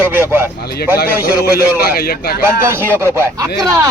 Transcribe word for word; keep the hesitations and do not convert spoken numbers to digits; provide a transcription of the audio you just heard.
रुपये एक वार. मला एक लाख, पंच्याऐंशी रुपये दोन वार. एक टाका, एक टाका. पंच्याऐंशी एक रुपये. अकरा.